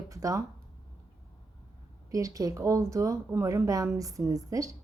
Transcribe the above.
Yapıda bir kek oldu. Umarım beğenmişsinizdir.